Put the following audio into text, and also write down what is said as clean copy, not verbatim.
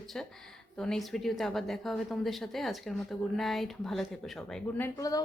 তো নেক্সট ভিডিওতে আবার দেখা হবে তোমাদের সাথে। আজকের মতো গুড নাইট, ভালো থেকো সবাই। গুড নাইট বলে দাও।